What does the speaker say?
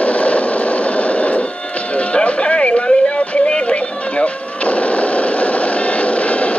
Okay, let me know if you need me. Nope.